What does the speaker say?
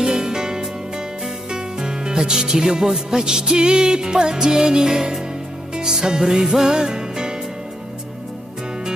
Почти любовь, почти падение с обрыва.